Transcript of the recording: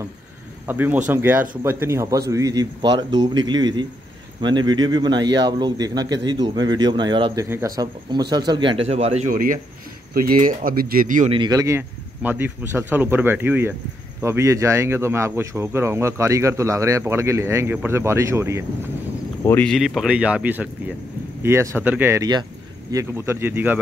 अभी मौसम गैर, सुबह इतनी हबस हुई थी, बाहर धूप निकली हुई थी। मैंने वीडियो भी बनाई है, आप लोग देखना कैसी धूप में वीडियो बनाई है। और आप देखें कैसा मुसलसल घंटे से बारिश हो रही है। तो ये अभी जेदी होने निकल गए हैं, मादी मुसलसल ऊपर बैठी हुई है। तो अभी ये जाएंगे तो मैं आपको शो कराऊंगा। कारीगर तो लग रहे हैं, पकड़ के ले आएंगे, ऊपर से बारिश हो रही है और इजीली पकड़ी जा भी सकती है। ये है सदर का एरिया, ये कबूतर जेदी का।